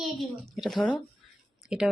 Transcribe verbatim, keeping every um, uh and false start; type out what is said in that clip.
এটা ধরো, এটা।